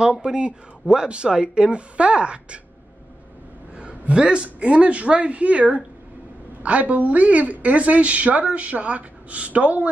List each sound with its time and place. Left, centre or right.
0.0 s a woman's voice: centre
3.7 s a woman's voice: right